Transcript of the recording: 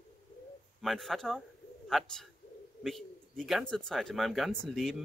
Mein Vater hat mich die ganze Zeit in meinem ganzen Leben